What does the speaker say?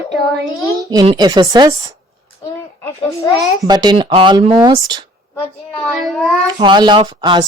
Only in Ephesus, in Ephesus, but in almost but in almost all of